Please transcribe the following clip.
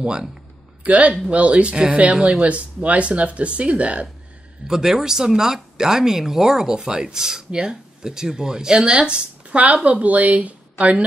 Won. Good. Well, at least your family was wise enough to see that. But there were some horrible fights. Yeah. The two boys. And that's probably our